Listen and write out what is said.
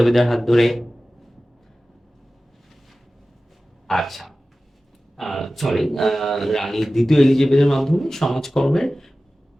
হাত ধরে। আচ্ছা, সরি, রানী দ্বিতীয় এলিজাবেথের মাধ্যমে সমাজকর্মের।